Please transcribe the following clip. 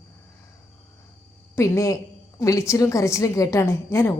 പിന്നെ വിളിച്ചിലും കരച്ചിലും കേട്ടാണ് ഞാൻ.